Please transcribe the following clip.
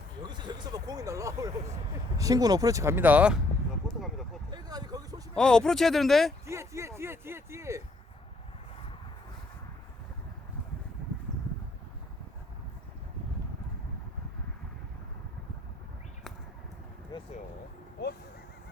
여기서 저기서 막 공이 날라오고. 신군 어프로치 갑니다. 자, 퍼트 갑니다, 퍼트. 아니 거기 조심해. 어프로치 해야 되는데. 뒤에 뒤에 뒤에 뒤에 뒤에. 됐어요. 어?